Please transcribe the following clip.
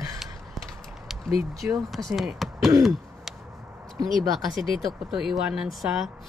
Video kasi ang iba kasi dito ko to iwanan sa.